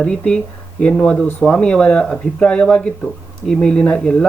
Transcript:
ರೀತಿ ಎನ್ನುವುದು ಸ್ವಾಮಿಯವರ ಅಭಿಪ್ರಾಯವಾಗಿತ್ತು. ಈ ಮೇಲಿನ ಎಲ್ಲ.